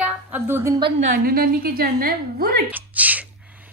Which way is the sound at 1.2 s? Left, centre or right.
Right.